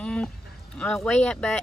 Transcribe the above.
Quay.